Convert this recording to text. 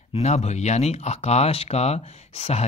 नभ यानी आकाश का।